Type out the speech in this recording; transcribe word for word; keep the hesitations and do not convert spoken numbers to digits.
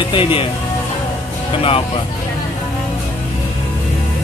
Bete dia. Kenapa?